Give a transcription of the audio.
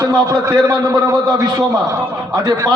આપણે 13મા નંબર હતા વિશ્વમાં. આજે.